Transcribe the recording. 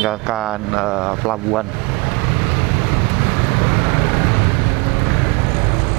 Meninggalkan pelabuhan.